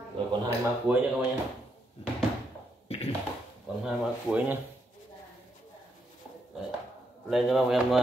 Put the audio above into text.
Rồi còn hai mã cuối nha các bác nhé. Còn hai mã cuối nhé. Đấy. Lên cho các em.